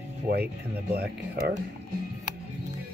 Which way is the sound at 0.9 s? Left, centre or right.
Right.